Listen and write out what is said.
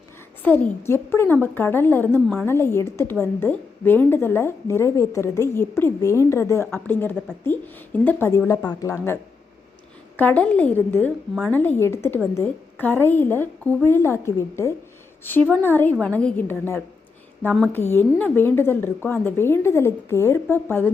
சரி, எப்படி நம்ம கடல்ல இருந்து மணலை எடுத்துகிட்டு வந்து வேண்டுதலை நிறைவேற்றுறது, எப்படி வேண்டுறது அப்படிங்கிறத பற்றி இந்த பதிவில் பார்க்கலாங்க. கடலில் இருந்து மணலை எடுத்துகிட்டு வந்து கரையில் குவியலாக்கி விட்டு சிவனாரை வணங்குகின்றனர். நமக்கு என்ன வேண்டுதல் இருக்கோ அந்த வேண்டுதலுக்கு ஏற்ப.